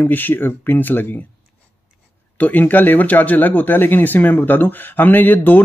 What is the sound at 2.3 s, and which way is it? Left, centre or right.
Speech, left.